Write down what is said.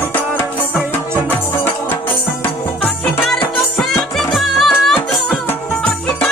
পাখিটার চোখে আছে জাদু। পাখিটার।